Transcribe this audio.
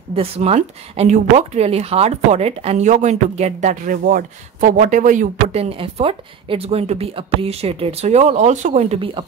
this month, and you worked really hard for it, and you're going to get that reward for whatever you put in effort. It's going to be appreciated. So you're also going to be